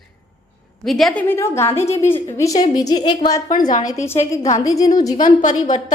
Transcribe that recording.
વિદ્યાર્થી મિત્રો, ગાંધીજી વિશે બીજી એક વાત પણ જાણીતી છે કે ગાંધીજીનું જીવન પરિવર્તન.